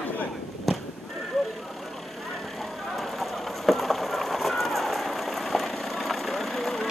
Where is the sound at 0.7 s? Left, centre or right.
Centre.